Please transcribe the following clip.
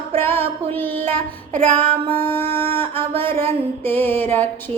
ಪ್ರಫುಲ್ಲ ರಾಮ ಅವರಂತೆ.